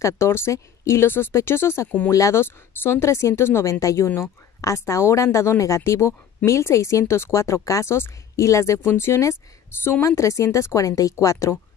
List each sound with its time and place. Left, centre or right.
0.0 s a woman's voice: left
1.0 s a woman's voice: left
2.0 s a woman's voice: left
2.4 s a woman's voice: left
10.0 s a woman's voice: left